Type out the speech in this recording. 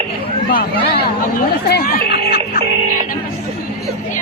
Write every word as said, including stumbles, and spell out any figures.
बाबा, अवघडच आहे.